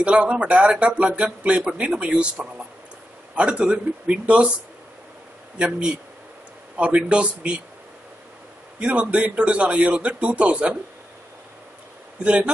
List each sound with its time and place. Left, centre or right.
0.0 s speech: right
5.6 s speech: centre
8.7 s speech: right
12.2 s speech: centre